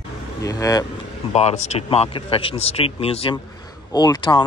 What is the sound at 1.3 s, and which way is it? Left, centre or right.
Speech, left.